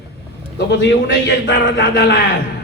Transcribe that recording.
તો પછી એવું નહીં કે તારા દાદા લાયા.